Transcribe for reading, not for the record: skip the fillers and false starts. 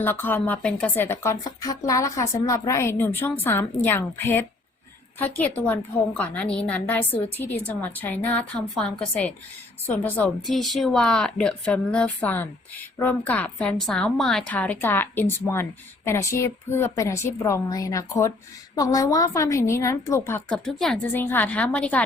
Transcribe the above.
ละครมาเป็นเกษตรกรสักพักแล้วล่ะค่ะสำหรับพระเอกหนุ่มช่อง3อย่างเพชร ธกิจตะวันพงศ์ก่อนหน้านี้นั้นได้ซื้อที่ดินจังหวัดชัยนาททำฟาร์มเกษตร ส่วนผสมที่ชื่อว่า The Family Farm ร่วมกับแฟนสาวมายทาริกาอินสวันเป็นอาชีพเพื่อเป็นอาชีพรองในอนาคต บอกเลยว่าฟาร์มแห่งนี้นั้นปลูกผักเกือบทุกอย่างจริงๆค่ะทั้งบรรยากาศ